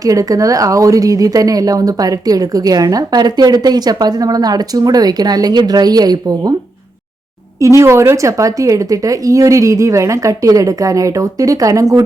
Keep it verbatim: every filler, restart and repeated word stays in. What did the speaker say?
എടുക്കുന്നത് ആ ഒരു രീതിയിൽ തന്നെ എല്ലാം ഒന്ന് പരത്തിയെടുക്കുകയാണ്. പരത്തിയെടുത്ത ഈ ചപ്പാത്തി നമ്മളൊന്ന് അടച്ചും കൂടെ വെക്കണം, അല്ലെങ്കിൽ ഡ്രൈ ആയി പോകും. ഇനി ഓരോ ചപ്പാത്തി എടുത്തിട്ട് ഈ ഒരു രീതി വേണം കട്ട് ചെയ്തെടുക്കാനായിട്ട്. ഒത്തിരി കനം കൂട്ടി.